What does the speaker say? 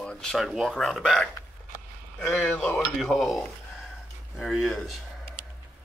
I decided to walk around the back, and lo and behold, there he is.